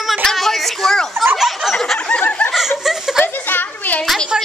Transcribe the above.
I'm part squirrel. This is after we I'm part.